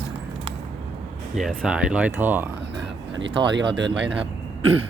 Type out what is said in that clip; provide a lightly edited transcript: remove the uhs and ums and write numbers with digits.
แหย่สายร้อยท่อนะครับ อันนี้ท่อที่เราเดินไว้นะครับ